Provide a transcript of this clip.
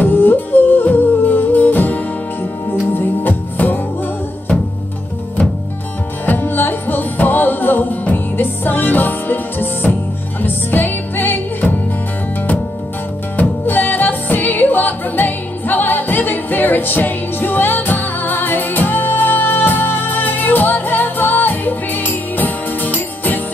Keep moving forward, and life will follow me. This I must live to see. I'm escaping. Let us see what remains, how I live in fear of change. Who am I? What have I been? This